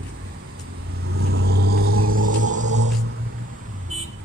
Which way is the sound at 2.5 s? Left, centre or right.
Right.